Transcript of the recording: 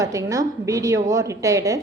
பார்த்திங்கன்னா BDO retired.